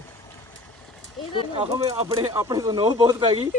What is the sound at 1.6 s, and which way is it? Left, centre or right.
Speech, centre.